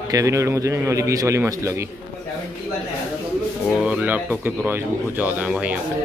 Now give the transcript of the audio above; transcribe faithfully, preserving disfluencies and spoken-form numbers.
Cabinet मुझे नहीं वाली बीच वाली मस्त लगी। और लैपटॉप के प्राइस बहुत ज़्यादा है भाई यहाँ पे।